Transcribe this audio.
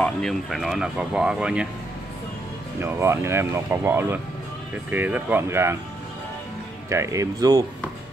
Nhưng phải nói là có võ các bác nhé. Nhỏ gọn nhưng em nó có võ luôn. Thiết kế rất gọn gàng, chạy êm du.